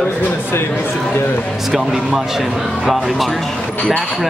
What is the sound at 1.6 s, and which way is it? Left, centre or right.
Speech, centre.